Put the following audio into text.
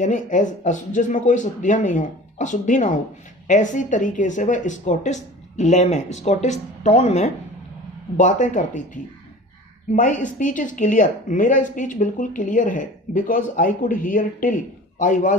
यानी जिसमें कोई शुद्धियाँ नहीं हो, अशुद्धि ना हो, ऐसी तरीके से वह स्कॉटिश लय में, स्कॉटिश टोन में बातें करती थी। My speech is clear, मेरा स्पीच बिल्कुल क्लियर है, because I could hear till I was।